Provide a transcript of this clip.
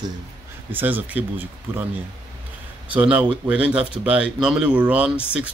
The size of cables you could put on here. So now we're going to have to buy, normally we run 6